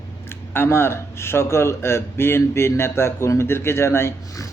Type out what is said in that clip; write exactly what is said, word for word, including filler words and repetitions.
আমার সকল বিএনপি নেতা কর্মীদেরকে জানাই।